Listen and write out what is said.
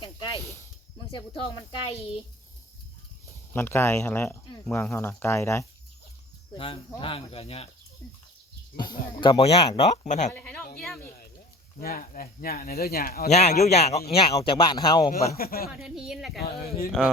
จังใกล้เมืองไชยภูทองมันไกล มันไกลหั้นแหละ เมืองเฮาน่ะไกลได้ เพื่อสิฮอด ทางก็ยาก ก็บ่ยากดอก มันหัก อะไรให้น้องกินน้ำอีก ยากเลย ยากในเด้อ ยาก ยากอยู่ ยากออกจากบ้านเฮา ฮอดเฮือนหินแล้วก็ เออ เออ